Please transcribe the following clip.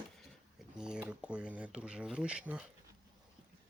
Однією рукою не дуже зручно.